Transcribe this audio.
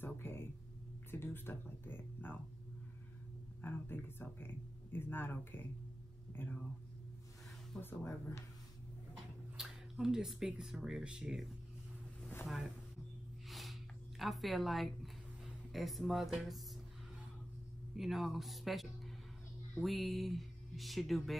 Okay to do stuff like that. No, I don't think it's okay. It's not okay at all whatsoever. I'm just speaking some real shit. Like, I feel like as mothers, you know, especially, we should do better.